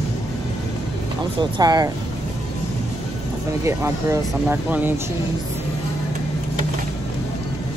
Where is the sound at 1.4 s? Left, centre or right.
Centre.